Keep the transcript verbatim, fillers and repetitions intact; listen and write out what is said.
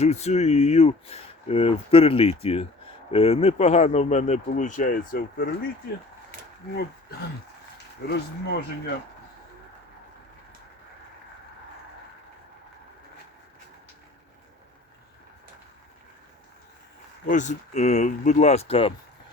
Живцюю її е, в перліті. Е, Непогано в мене виходить в перліті. От, розмноження. Ось, е, будь ласка.